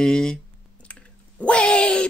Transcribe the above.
Way.